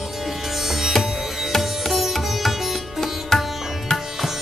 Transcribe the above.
(no speech)